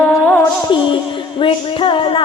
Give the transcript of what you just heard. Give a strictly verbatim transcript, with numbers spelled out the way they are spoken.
मोठी विठ्ठला.